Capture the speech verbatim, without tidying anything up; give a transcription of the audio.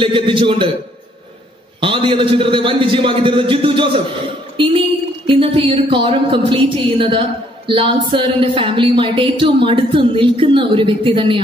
എത്തിച്ചുകൊണ്ട് ആദി എന്ന ചിത്രത്തെ വൻ വിജയമാക്കി തീർത്ത ജിത്തു ജോസഫ്. ഇനി ഇന്നത്തെ ഈ ഒരു കോറം കംപ്ലീറ്റ് ചെയ്യുന്നത് ലാൽ സാറിന്റെ ഫാമിലിയുമായിട്ട് ഏറ്റവും അടുത്ത് നിൽക്കുന്ന ഒരു വ്യക്തി തന്നെയാണ്.